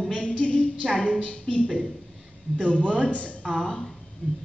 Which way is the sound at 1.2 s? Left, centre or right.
Left.